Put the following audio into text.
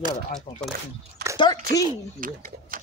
Got an iPhone 13. 13? Yeah.